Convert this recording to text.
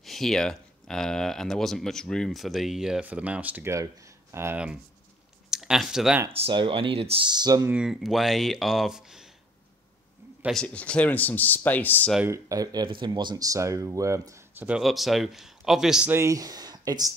here, and there wasn't much room for the mouse to go after that. So I needed some way of basically clearing some space so everything wasn't so built up. So obviously it's